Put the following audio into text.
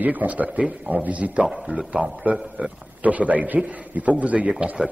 Constaté, en visitant le temple Toshodaiji, il faut que vous ayez constaté.